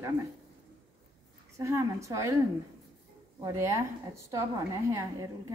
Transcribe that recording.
Så har man tøjlen, hvor det er, at stopperen er her. Ja, du vil.